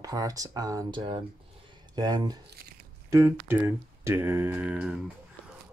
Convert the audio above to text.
Parts, and then dun dun dun.